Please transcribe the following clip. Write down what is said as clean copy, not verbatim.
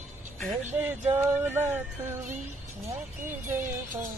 ফেলে যাও না তুমি।